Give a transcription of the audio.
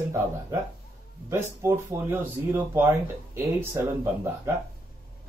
ಆದಾಗ, best portfolio 0.87 ಬಂದಾಗ.